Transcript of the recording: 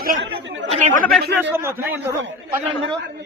కొండపై షూ వేసుకోపోతున్నారు. పక్కరండి మీరు.